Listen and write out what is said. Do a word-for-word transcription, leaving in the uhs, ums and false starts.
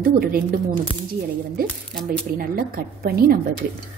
ஒரு ரெண்டு மூணு பிரிஞ்சி இலையை வந்து நம்ம இப்படி நல்லா கட் பண்ணி நம்ம இப்படி.